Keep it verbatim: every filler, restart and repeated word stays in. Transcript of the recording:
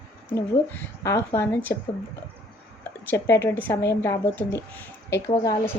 నువ్వు ఆహ్వానం చెప్ప చెప్పేటువంటి సమయం రాబోతుంది. ఎక్కువగా ఆలోచి.